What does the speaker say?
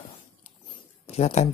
Kita tempel.